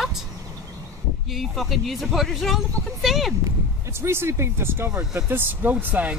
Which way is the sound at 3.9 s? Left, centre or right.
Right.